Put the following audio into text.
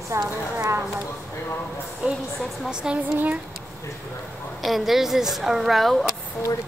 So there's around like 86 Mustangs in here. And there's this a row of Ford.